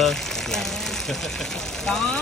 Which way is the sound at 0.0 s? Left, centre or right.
Centre.